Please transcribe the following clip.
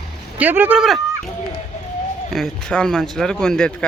Gel buraya buraya buraya. Evet, Almancıları gönderdik.